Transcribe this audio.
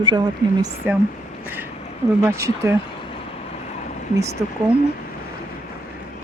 Дуже гарні місця. Ви бачите місто Комо.